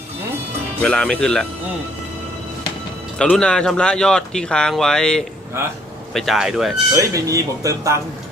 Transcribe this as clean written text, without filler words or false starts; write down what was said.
เวลาไม่ขึ้นแล้ว กรุณาชำระยอดที่ค้างไว้ ฮะ ไปจ่ายด้วย เฮ้ย ไม่มีผมเติมตังค์